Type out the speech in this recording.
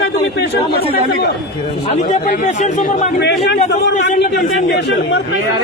तुम्ही पेशंट आणि ते पण पेशंट समोर मागणी केली, पेशंट समोर मागणी करताय, पेशंट मरताय.